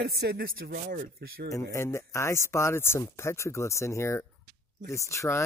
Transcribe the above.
Send this to Robert for sure. And I spotted some petroglyphs in here. This